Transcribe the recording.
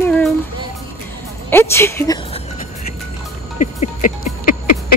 Room. And chill.